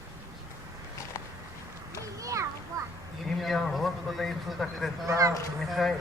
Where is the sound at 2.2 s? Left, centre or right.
Right.